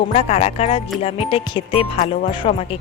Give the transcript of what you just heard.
তোমরা কারা কারা গিলামেটে খেতে ভালোবাসো আমাকে।